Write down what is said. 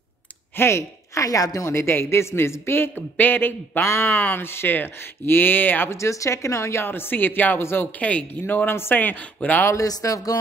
Hey, how y'all doing today? This Miss Big Betty Bombshell. Yeah, I was just checking on y'all to see if y'all was okay. You know what I'm saying? With all this stuff going